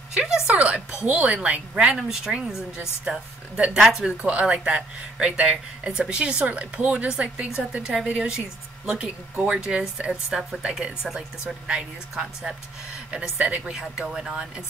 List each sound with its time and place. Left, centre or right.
0.1 s speech: centre
2.0 s speech: centre
4.2 s speech: centre
13.7 s speech: centre